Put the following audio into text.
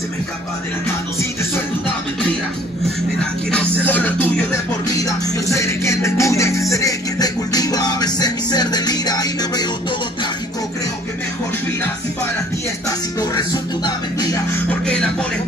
Se me escapa de las manos y te suelto una mentira. Nena, quiero ser solo tuyo de por vida. Yo seré quien te cuide, seré quien te cultiva. A veces mi ser delira y me veo todo trágico. Creo que mejor pira. Si para ti está sido resulta una mentira, porque el amor es